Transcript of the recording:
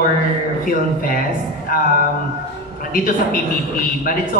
Film Fest dito sa PPP. But it's